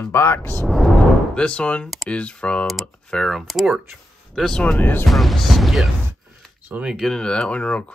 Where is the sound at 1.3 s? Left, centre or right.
Left.